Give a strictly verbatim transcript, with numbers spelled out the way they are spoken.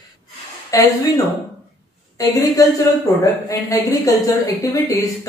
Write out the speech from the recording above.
As we know, agricultural product and agricultural activities.